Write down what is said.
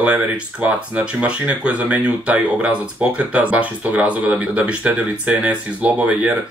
Leverage squat, znači mašine koje zamenjuju taj obrazac pokreta, baš iz tog razloga da bi štedili CNS i zglobove, jer